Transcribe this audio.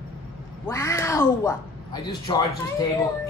Wow. I just charged this table.